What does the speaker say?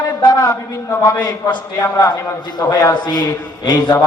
দ্বারা বিভিন্ন ভাবে কষ্টে আমরা নিমজ্জিত হয়ে আছি। এই।